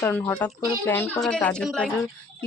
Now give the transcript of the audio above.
কারণ হঠাৎ করে প্ল্যান করা, গাজর টাজর।